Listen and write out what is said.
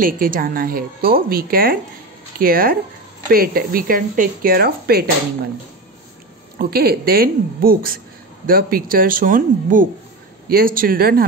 लेके जाना है। तो we can take care of pet animal. Okay, then books. The picture shown book. Yes children.